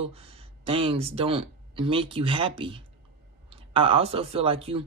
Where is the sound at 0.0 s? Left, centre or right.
Centre.